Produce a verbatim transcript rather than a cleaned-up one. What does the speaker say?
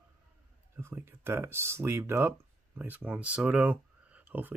Definitely get that sleeved up. Nice Juan Soto. Hopefully.